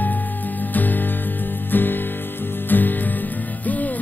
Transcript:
(no speech)